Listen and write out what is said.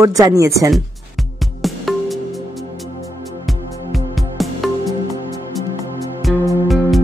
জানিয়েছেন।